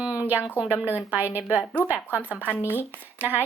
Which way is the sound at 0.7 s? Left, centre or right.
Right.